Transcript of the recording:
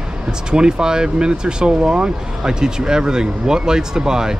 It's 25 minutes or so long. I teach you everything, what lights to buy,